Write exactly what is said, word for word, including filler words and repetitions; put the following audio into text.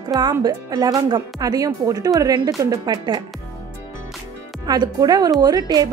கிராம்பு லவங்கம் அதையும் போட்டுட்டு ஒரு ரெண்டு துண்டு பட்டை, அது கூட ஒரு ஒரு டேபிள்.